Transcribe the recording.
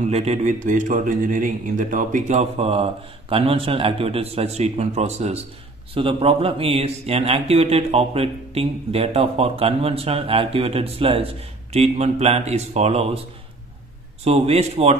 Related with wastewater engineering in the topic of conventional activated sludge treatment process. So the problem is an activated operating data for conventional activated sludge treatment plant is follows. So wastewater.